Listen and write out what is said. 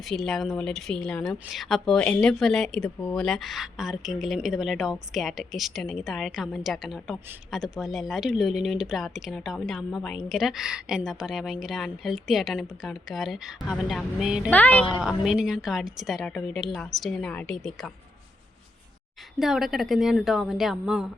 ഫീലാകുന്ന പോലെ ഒരു ഫീലാണ്. അപ്പോൾ എന്നെപ്പോലെ ഇതുപോലെ ആർക്കെങ്കിലും ഇതുപോലെ ഡോഗ്സ് ക്യാറ്റൊക്കെ ഇഷ്ടമുണ്ടെങ്കിൽ താഴെ കമന്റ് ആക്കണം കേട്ടോ. അതുപോലെ എല്ലാവരും ലുലുവിന് വേണ്ടി പ്രാർത്ഥിക്കണം കേട്ടോ. അവന്റെ അമ്മ ഭയങ്കര എന്താ പറയുക, ഭയങ്കര അൺഹെൽത്തി ആയിട്ടാണ് ഇപ്പം കിടക്കാറ്. അവന്റെ അമ്മേനെ ഞാൻ കാണിച്ചു തരാം കേട്ടോ. വീഡിയോയുടെ ലാസ്റ്റ് ഞാൻ ആഡ് ചെയ്തേക്കാം. ഇത് അവിടെ കിടക്കുന്നതാണ് കേട്ടോ അവന്റെ അമ്മ.